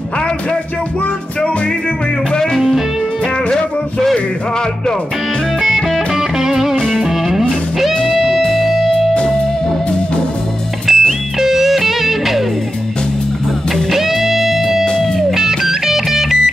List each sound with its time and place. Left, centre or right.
5.6 s music: centre
10.9 s music: centre
13.9 s music: centre